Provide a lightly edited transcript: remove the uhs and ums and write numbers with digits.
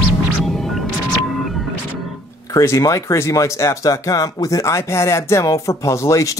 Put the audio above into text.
Crazy Mike, CrazyMikesApps.com with an iPad app demo for PuzzleHD.